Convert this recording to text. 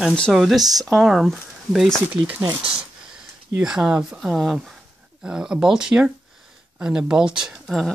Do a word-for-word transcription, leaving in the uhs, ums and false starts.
And so this arm basically connects. You have uh, a bolt here and a bolt uh,